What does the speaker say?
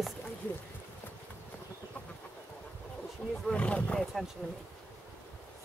This guy here. She needs to learn how to pay attention to me.